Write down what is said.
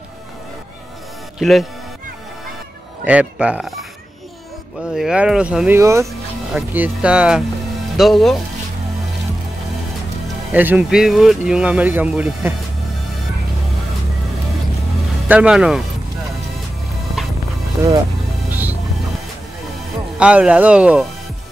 Chiles. Epa. Bueno, llegaron los amigos. Aquí está Dogo. Es un pitbull y un American Bully. ¿Está, hermano? Habla, Dogo.